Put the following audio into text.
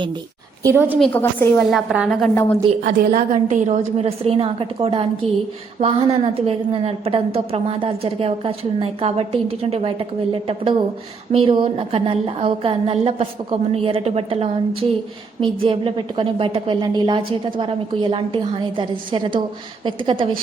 ఈరోజు మీకు ఒక స్త్రీ వల్ల ప్రాణగండం ఉంది. అది ఎలాగంటే, ఈరోజు మీరు స్త్రీని ఆకట్టుకోవడానికి వాహనాన్ని అతి వేగంగా నడపడంతో ప్రమాదాలు జరిగే అవకాశాలు ఉన్నాయి. కాబట్టి ఇంటి నుండి బయటకు వెళ్ళేటప్పుడు మీరు ఒక నల్ల పసుపు కొమ్మును ఎర్రటి బట్టలో ఉంచి మీ జేబులో పెట్టుకొని బయటకు వెళ్ళండి. ఇలా చేయడం ద్వారా మీకు ఎలాంటి హాని దరిచేరదు. వ్యక్తిగత.